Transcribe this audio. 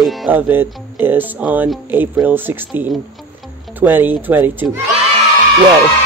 Of it is on April 16, 2022. Well,